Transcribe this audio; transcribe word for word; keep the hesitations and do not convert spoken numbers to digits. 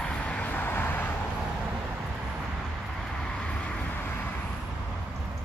(no speech)